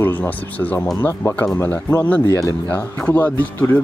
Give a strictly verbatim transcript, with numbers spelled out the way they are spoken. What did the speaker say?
Nasipse zamanla. Bakalım hele. Buna ne diyelim ya? Bir kulağı dik duruyor.